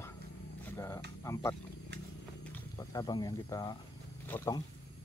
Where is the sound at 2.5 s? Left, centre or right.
Centre.